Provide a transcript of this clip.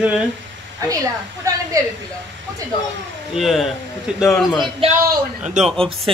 Anila, put down the baby pillow. Put it down. Yeah, put it down, man. Put it down. And don't upset.